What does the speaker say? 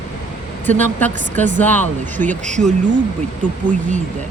Це нам так сказали, що якщо любить, то поїде.